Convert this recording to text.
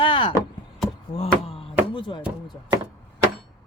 와, 너무 좋아요, 너무 좋아.